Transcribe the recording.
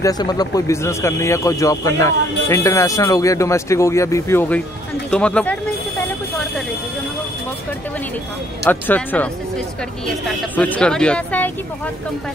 जैसे मतलब कोई बिजनेस करनी है, कोई जॉब करना है, इंटरनेशनल हो गया, डोमेस्टिक हो गया, बीपी हो गई, तो मतलब सर मैं इससे पहले कुछ और कर रही थी जो मैं वर्क करते हुए नहीं दिखा। अच्छा, स्विच करके ये स्टार्टअप स्विच कर दिया। ऐसा है कि बहुत कम।